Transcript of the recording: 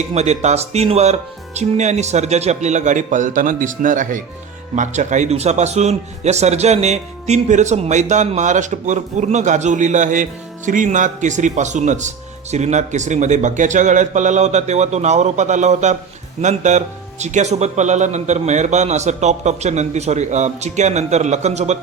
1मध्ये तास 3वर चिमणे आणि सर्जाची आपल्याला गाडी पळताना दिसणार आहे. मागच्या काही दिवसापासून या सर्जाने तीन फेरीचं मैदान महाराष्ट्रभर पूर्ण गाजवलेलं आहे. श्रीनाथ केसरीपासूनच, श्रीनाथ केसरीमध्ये बक्याच्या गळ्यात पळाला होता, तेव्हा तो नावारूपात आला होता. नंतर चिक्यासोबत पळाला, नंतर मेहरबान, असं टॉपच्या नंतर, सॉरी, चिक्यानंतर लखनसोबत.